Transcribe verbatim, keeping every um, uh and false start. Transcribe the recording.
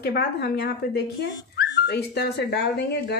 उसके बाद हम यहाँ पे देखिए तो इस तरह से डाल देंगे।